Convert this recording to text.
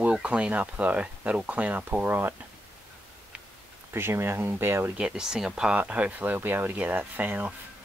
Will clean up though. That'll clean up alright. Presuming I can be able to get this thing apart, hopefully I'll be able to get that fan off.